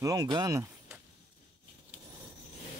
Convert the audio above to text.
Longana.